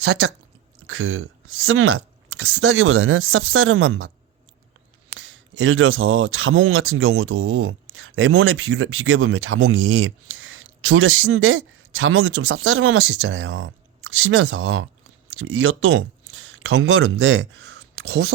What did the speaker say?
살짝 그 쓴맛, 그러니까 쓰다기보다는 쌉싸름한 맛. 예를 들어서 자몽 같은 경우도 레몬에 비교해보면 자몽이 둘 다 신데 자몽이 좀 쌉싸름한 맛이 있잖아요. 시면서 지금 이것도 견과류인데.